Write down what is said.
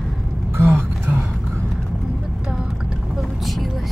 Как так? Вот так получилось.